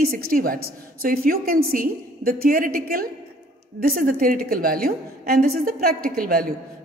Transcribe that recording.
360 watts. So if you can see the theoretical, this is the theoretical value and this is the practical value.